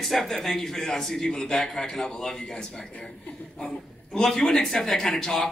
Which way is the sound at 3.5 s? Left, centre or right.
Centre.